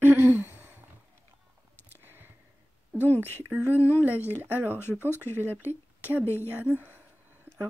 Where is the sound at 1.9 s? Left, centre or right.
Right.